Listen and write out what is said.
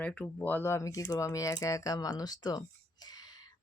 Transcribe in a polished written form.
একটু বলো আমি কি করবো, আমি একা একা মানুষ তো।